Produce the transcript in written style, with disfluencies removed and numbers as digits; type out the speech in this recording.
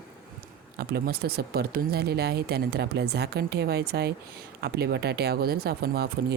आपलं मस्त असं परतून झालेलं आहे. त्यानंतर आपल्याला झाकण ठेवायचं आहे. आपले बटाटे अगोदरच आपण वाफून.